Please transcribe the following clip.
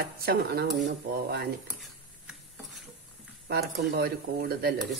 പച്ച മണം ഒന്ന് പോവാൻ വറക്കുമ്പോൾ ഒരു കൂടുതലൊരു.